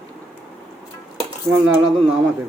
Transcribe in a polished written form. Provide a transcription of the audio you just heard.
তোমার আলাদা নাম আছে।